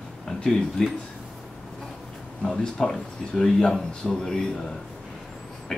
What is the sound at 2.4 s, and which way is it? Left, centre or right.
Speech, centre.